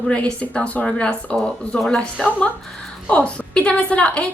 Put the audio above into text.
Buraya geçtikten sonra biraz o zorlaştı ama olsun. Bir de mesela en